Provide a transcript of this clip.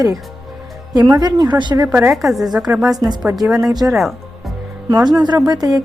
Ріг. Ймовірні грошові перекази, зокрема з несподіваних джерел. Можна зробити.